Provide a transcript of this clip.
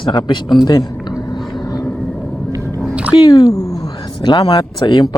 Naka-fish on din. Pew! Salamat sa iyong.